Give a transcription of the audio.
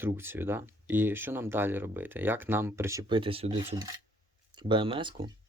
Інструкцію, да? І що нам далі робити? Як нам причепити сюди цю БМС-ку?